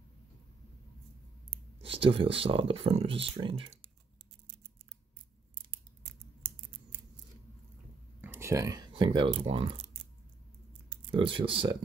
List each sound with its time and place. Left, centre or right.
1.8 s speech: right
8.2 s speech: centre
11.1 s speech: right